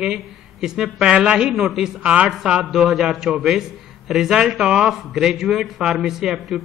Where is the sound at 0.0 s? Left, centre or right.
Centre.